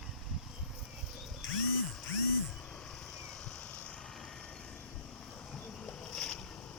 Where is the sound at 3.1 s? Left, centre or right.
Centre.